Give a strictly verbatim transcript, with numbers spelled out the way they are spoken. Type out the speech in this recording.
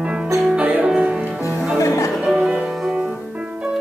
I am.